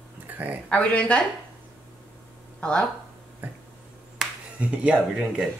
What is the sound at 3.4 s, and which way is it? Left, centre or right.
Speech, right.